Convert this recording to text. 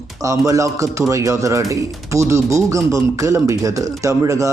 அமலாக்கத்துறை அதிரடி, புது பூகம்பம் கிளம்பியது. தமிழக.